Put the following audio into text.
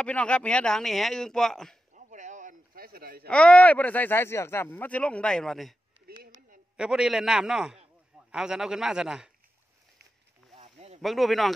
พี่น้องครับ แหด่างนี่แหอึ่งเปาะ เอาบ่ได้เอาอันสายสะได เอ้ย บ่ได้ใส่สายเสือกซ้ำ มันสิลงได้บัดนี้ เออ พอดีเล่นน้ำเนาะ เอาซั่น เอาขึ้นมาซั่นนะ เบิ่งดูพี่น้อง